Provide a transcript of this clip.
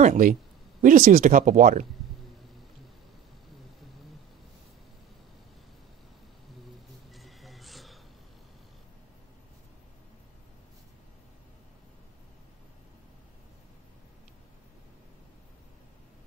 Currently, we just used a cup of water.